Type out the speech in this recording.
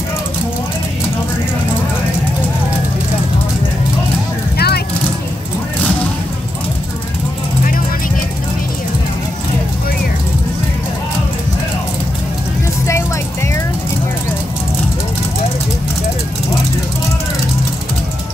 Now I can see. I don't want to get the video though. For your. Just stay like there and you're good.